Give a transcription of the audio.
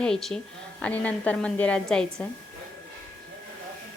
घ्यायची आणि नंतर मंदिरात जायचं.